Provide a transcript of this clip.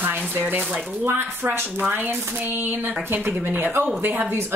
Kinds there. They have like fresh lion's mane. I can't think of any other. Oh, they have these